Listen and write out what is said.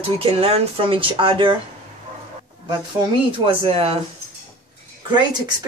We can learn from each other. But for me it was a great experience.